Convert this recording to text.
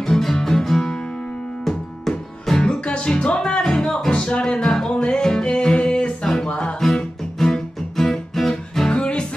昔隣のおしゃれなお姉さんはクリス